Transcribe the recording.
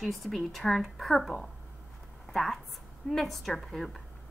Used to be turned purple. That's Mr. Poop.